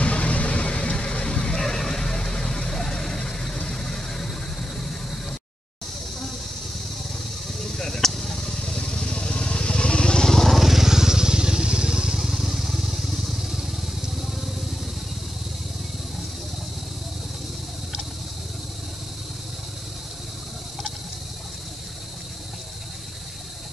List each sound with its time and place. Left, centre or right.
0.0 s vehicle: left
1.6 s vehicle: centre
4.7 s a sound: centre
7.5 s vehicle: centre
10.3 s vehicle: centre
10.6 s vehicle: centre